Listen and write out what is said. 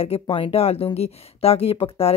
करके पानी डाल दूंगी ताकि ये पकता रहे।